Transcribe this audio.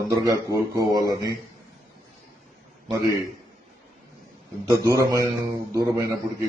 తొందరగా కోలుకోవాలని, మరి ఇంత దూరమైనప్పటికీ.